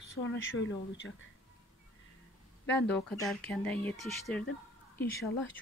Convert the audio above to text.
Sonra şöyle olacak. Ben de o kadar erkenden yetiştirdim. İnşallah.